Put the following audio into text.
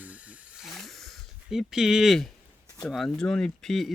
잎이 좀 안 좋은 잎이.